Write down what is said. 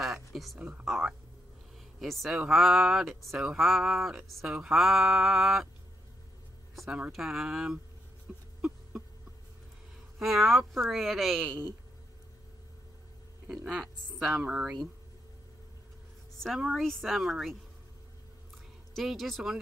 It's so hot. It's so hot. It's so hot. It's so hot. Summertime. How pretty. Isn't that summery? Summery, summery. Dee just wanted